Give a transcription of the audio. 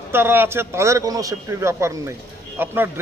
ডাক্তাররা আছে, তাদের কোনো সেফটির ব্যাপার নেই। আপনার।